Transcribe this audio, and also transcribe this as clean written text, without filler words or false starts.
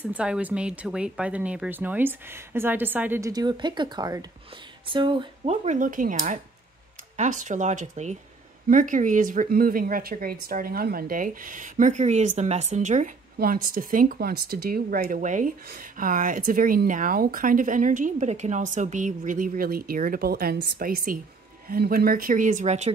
Since I was made to wait by the neighbor's noise, as I decided to do a pick a card. So what we're looking at astrologically, Mercury is moving retrograde starting on Monday. Mercury is the messenger, wants to think, wants to do right away. It's a very now kind of energy, but it can also be really, really irritable and spicy. And when Mercury is retrograde,